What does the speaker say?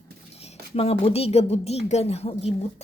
Mga budiga-budiga na ho gibutang.